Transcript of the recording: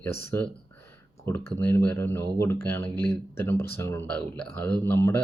Yes കൊടുക്കുന്നതിന് പകരം no കൊടുക്കുകയാണെങ്കിൽ ഇത്തരം പ്രശ്നങ്ങളുണ്ടാകില്ല. അത് നമ്മുടെ.